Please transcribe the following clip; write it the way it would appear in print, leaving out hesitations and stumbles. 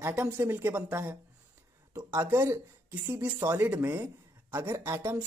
Atom से मिलके बनता है। तो अगर किसी भी सॉलिड में अगर एटम्स